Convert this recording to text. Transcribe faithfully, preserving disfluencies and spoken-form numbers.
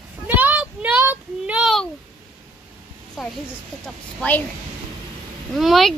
Nope, nope, no. Sorry, he just picked up a spider. Oh my.